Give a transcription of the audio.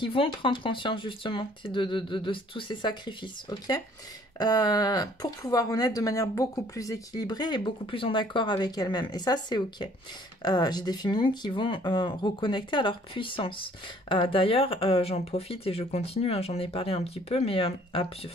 Qui vont prendre conscience justement de tous ces sacrifices, ok? Pour pouvoir renaître de manière beaucoup plus équilibrée et beaucoup plus en accord avec elles-mêmes. Et ça, c'est ok. J'ai des féminines qui vont reconnecter à leur puissance. D'ailleurs, j'en profite et je continue, hein, j'en ai parlé un petit peu, mais